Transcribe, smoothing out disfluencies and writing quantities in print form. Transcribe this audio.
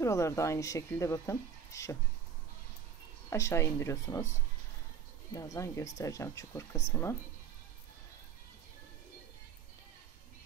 Şuraları da aynı şekilde bakın. Şu. Aşağı indiriyorsunuz. Birazdan göstereceğim çukur kısmını.